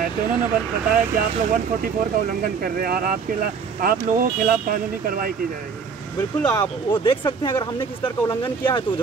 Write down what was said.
तो उन्होंने बताया कि आप लोग 144 का उल्लंघन कर रहे हैं और आप लोगों के खिलाफ कानूनी कार्रवाई की जाएगी। बिल्कुल, आप वो देख सकते हैं, अगर हमने किस तरह का उल्लंघन किया है तो।